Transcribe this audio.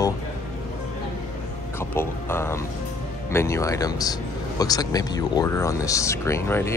Couple menu items. Looks like maybe you order on this screen right here.